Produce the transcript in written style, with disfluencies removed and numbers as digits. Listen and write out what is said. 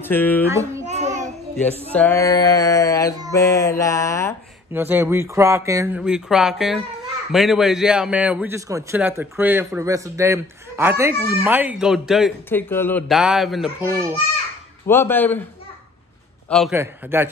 YouTube. Yes, sir. That's Bella. You know what I'm saying? We crocking, we crocking. But anyways, yeah, man, we're just going to chill out the crib for the rest of the day. I think we might go take a little dive in the pool. What, baby? Okay, I got you.